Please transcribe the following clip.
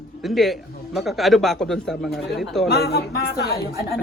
Hindi, makakaano ba ako doon sa mga ganito? Makakaalis. Ano.